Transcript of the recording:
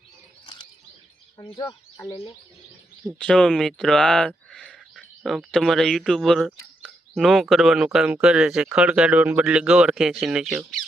સમજો, આ લે લે. જો મિત્રો, આ તમારા યુટ્યુબર ન કરવાનું કામ કરે છે. ખડ કાઢવાને બદલે ગવાર ખેંચી નાખ્યો.